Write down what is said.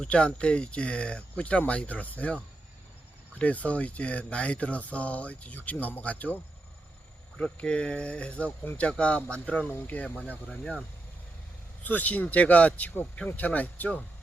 노자한테 이제 꾸지람 많이 들었어요. 그래서 이제 나이 들어서 이제 60 넘어가죠. 그렇게 해서 공자가 만들어 놓은 게 뭐냐 그러면 수신제가 치국 평천하 있죠.